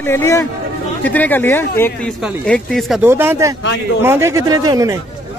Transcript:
ले लिया? कितने का लिया? 1.30 का लिया। 1.30 का। दो दांत है? मांगे कितने थे उन्होंने?